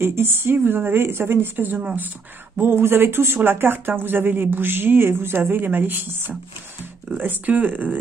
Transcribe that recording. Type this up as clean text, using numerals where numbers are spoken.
Et ici, vous avez une espèce de monstre. Bon, vous avez tout sur la carte, hein. Vous avez les bougies et vous avez les maléfices. Est-ce que